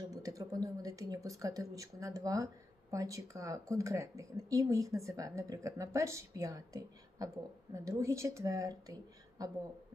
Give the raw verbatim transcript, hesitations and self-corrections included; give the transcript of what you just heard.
Бути. Пропонуємо дитині опускати ручку на два пальчика конкретних, і ми їх називаємо, наприклад, на перший п'ятий, або на другий четвертий, або